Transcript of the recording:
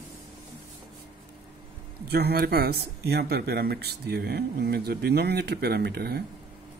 जो हमारे पास यहाँ पर पैरामीटर्स दिए हुए हैं उनमें जो डिनोमिनेटर पैरामीटर है।